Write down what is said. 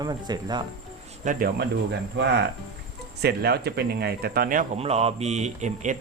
มันเสร็จแล้ว แล้วเดี๋ยวมาดูกันว่า เสร็จแล้วจะเป็นยังไง แต่ตอนนี้ผมรอ BMS